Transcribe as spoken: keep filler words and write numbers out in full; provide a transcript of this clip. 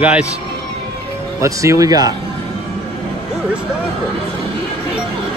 Guys, let's see what we got. First offer.